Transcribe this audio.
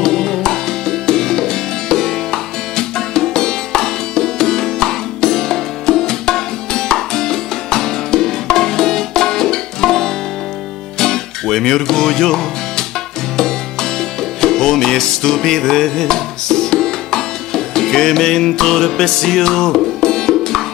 Fue mi orgullo o mi estupidez que me entorpeció.